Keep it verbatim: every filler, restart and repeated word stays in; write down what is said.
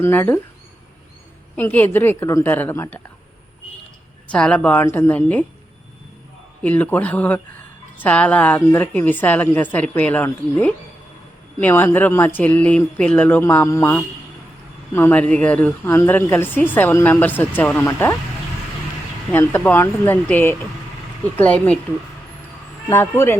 ఉన్నాడు. ఇంకా ఇద్దరు ఇక్కడ ఉంటారనమాట. చాలా బాగుంటుందండి. ఇల్లు కూడా చాలా అందరికీ విశాలంగా సరిపోయేలా ఉంటుంది. మేమందరం, మా చెల్లి, పిల్లలు, మా అమ్మ, మా మరిది గారు అందరం కలిసి సెవెన్ మెంబర్స్ వచ్చామన్నమాట. ఎంత బాగుంటుందంటే ఈ క్లైమేట్. నాకు రెండు.